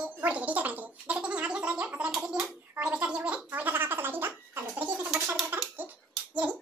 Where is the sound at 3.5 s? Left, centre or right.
Right.